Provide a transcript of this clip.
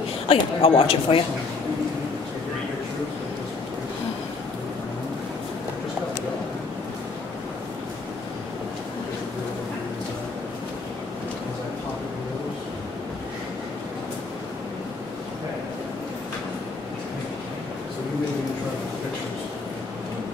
Oh yeah, I'll watch it for you. As I pocket those. So you may be in charge of the pictures.